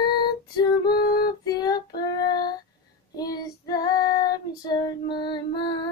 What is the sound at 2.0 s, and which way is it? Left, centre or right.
Child singing, centre.